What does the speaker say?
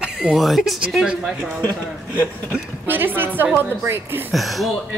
What? He starts my car all the time. He just needs to hold the brake. Well,